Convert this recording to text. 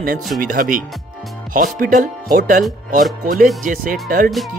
सुविधा भी। Hospital, hotel और कॉलेज जैसे टर्न की।